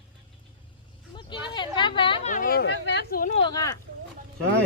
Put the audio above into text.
เมื่อกี้เห็นแวบๆอ่ะเห็นแวบๆ06อ่ะ ใช่